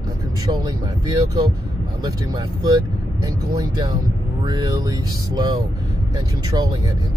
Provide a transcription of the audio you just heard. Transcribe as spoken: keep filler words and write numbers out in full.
I'm controlling my vehicle by lifting my foot and going down really slow and controlling it.